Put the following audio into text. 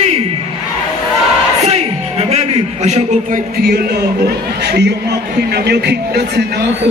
Say, and baby, I shall go fight for your love. You're my queen, I'm your king, that's enough.